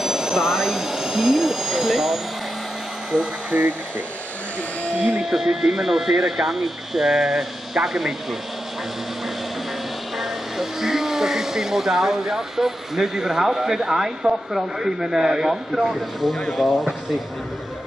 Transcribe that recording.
Zwei Ziel Flugzeug. Ziel ist das heute immer noch sehr ein gängiges Gegenmittel. Das Zeug, das ist beim Modell überhaupt nicht einfacher als bei einem Wandtrag. Das war wunderbar gewesen.